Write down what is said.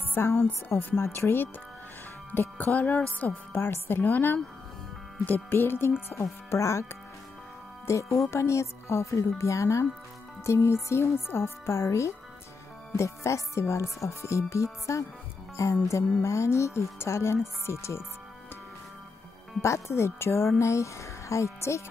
Sounds of Madrid, the colors of Barcelona, the buildings of Prague, the urbanism of Ljubljana, the museums of Paris, the festivals of Ibiza, and the many Italian cities. But the journey I take